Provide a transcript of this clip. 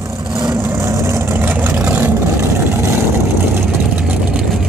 (no speech)